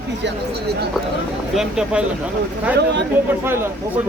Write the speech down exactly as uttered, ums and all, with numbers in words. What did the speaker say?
बेमट्या पाहिलं, पोपट पाहिलं.